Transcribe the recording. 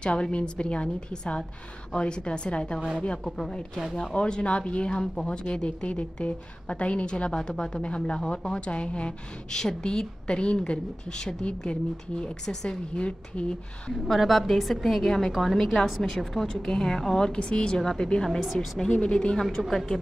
चावल मीन्स बिरयानी थी साथ, और इसी तरह से रायता वगैरह भी आपको प्रोवाइड किया गया। और जनाब ये हम पहुंच गए, देखते ही देखते पता ही नहीं चला, बातों बातों में हम लाहौर पहुंच आए हैं। शदीद तरीन गर्मी थी, शदीद गर्मी थी, एक्सेसिव हीट थी। और अब आप देख सकते हैं कि हम इकॉनमी क्लास में शिफ्ट हो चुके हैं और किसी जगह पे भी हमें सीट्स नहीं मिली थी। हम चुप करके।